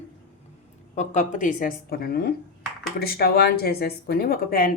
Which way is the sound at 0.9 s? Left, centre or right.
Left.